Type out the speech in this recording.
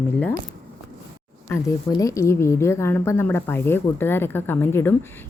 ഇല്ല. അതേപോലെ ഈ വീഡിയോ കാണുമ്പോൾ നമ്മുടെ പഴയ കൂട്ടുകാരൊക്കെ കമന്റ് ഇടും.